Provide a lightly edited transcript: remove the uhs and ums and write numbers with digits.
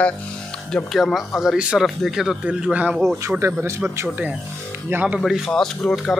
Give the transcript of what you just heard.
जबकि हम अगर इस तरफ देखें तो तिल जो हैं वो छोटे, बनिस्बत छोटे हैं। यहाँ पे बड़ी फास्ट ग्रोथ कर।